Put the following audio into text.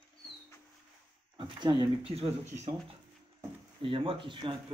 Ah putain, il y a mes petits oiseaux qui chantent. Et il y a moi qui suis un peu.